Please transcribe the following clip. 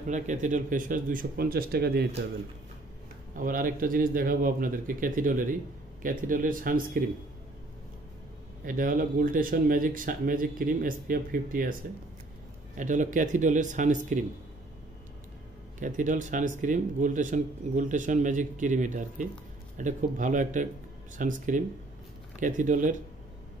আপনারা ক্যাথিডল face wash 250 টাকা দিয়ে নিতে পারবেন। আবার আরেকটা জিনিস দেখাবো আপনাদেরকে, ক্যাথিডলের সানস্ক্রিন। এটা হলো গুলটেশন magic cream, SPF 50 আছে। এটা হলো ক্যাথিডলের সানস্ক্রিন, ক্যাথিডল সানস্ক্রিন, গুলটেশন ম্যাজিক ক্রিম এটা আর কি। এটা খুব ভালো একটা সানস্ক্রিন ক্যাথিডলের।